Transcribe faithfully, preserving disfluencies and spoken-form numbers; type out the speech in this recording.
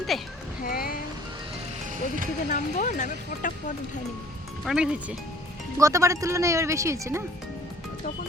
হ্যাঁ, ওদিক থেকে নামবো, নামে ফটাফট উঠাই নেবো। অনেক হয়েছে, গতবারের তুলনায় এবার বেশি হয়েছে না? তখন।